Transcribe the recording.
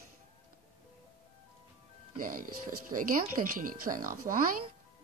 Then I just press play again, continue playing offline.